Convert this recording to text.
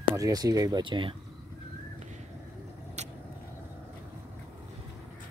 और ये इसी के ही बच्चे हैं।